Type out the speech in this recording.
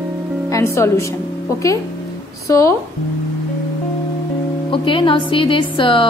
And solution. Okay, so okay, now see this.